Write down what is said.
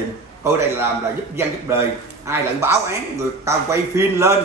Tôi đây làm là giúp dân giúp đời, ai lại báo án người ta quay phim lên.